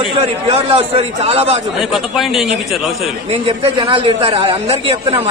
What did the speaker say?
Story, pure love story, చాలా బాగా చూపించారు. కొత్త పాయింట్ ఏం చూపించారు లవ్ స్టోరీ? నేను చెప్తే జనాలు తిడతారు, అందరికీ చెప్తున్నా.